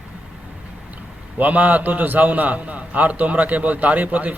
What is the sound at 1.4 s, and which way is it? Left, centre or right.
A man's voice, right.